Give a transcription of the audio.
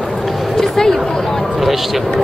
Just say you bought 9. Wreszcie.